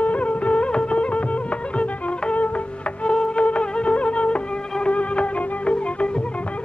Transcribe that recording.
(no speech)